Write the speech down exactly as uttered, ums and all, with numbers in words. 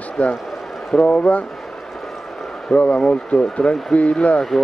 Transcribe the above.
Questa prova, prova molto tranquilla.